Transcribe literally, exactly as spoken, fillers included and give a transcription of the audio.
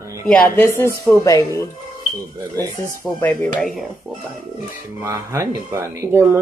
Yeah, this is Full Baby. Full Baby. This is Full Baby right here. Full Baby. This is my honey bunny.